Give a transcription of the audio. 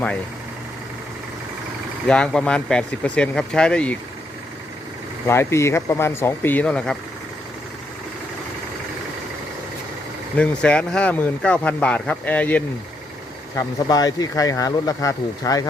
ม่ ยางประมาณ 80%ครับใช้ได้อีก หลายปีครับประมาณ 2 ปีนั่นแหละครับ 159,000 บาทครับ แอร์เย็น ฉ่ำสบายที่ใครหารถราคาถูกใช้ครับ